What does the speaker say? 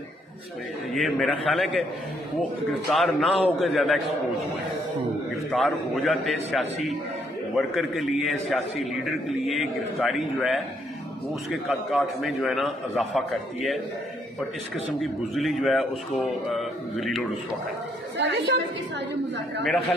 ये मेरा ख्याल है कि वो गिरफ्तार ना होकर ज़्यादा एक्सपोज हुए हैं। गिरफ्तार हो जाते, सियासी वर्कर के लिए, सियासी लीडर के लिए गिरफ्तारी जो है वो उसके कद काठ में जो है ना इजाफा करती है और इस किस्म की बुज़दिली जो है उसको जलील रुसवा करती है। मेरा ख्याल।